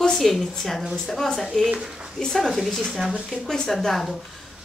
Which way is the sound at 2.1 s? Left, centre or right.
Centre.